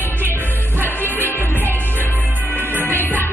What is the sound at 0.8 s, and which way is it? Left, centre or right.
Music, left.